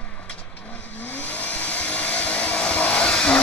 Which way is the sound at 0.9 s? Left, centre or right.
Left.